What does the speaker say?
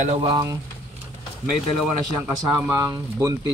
May dalawa na siyang kasamang buntis.